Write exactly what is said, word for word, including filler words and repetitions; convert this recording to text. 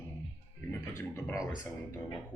І ми потім добралися вже до.